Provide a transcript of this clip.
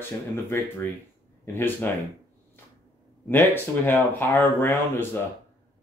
And the victory in His name. Next, we have Higher Ground is a